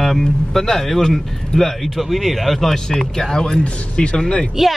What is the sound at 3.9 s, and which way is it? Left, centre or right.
Speech, left.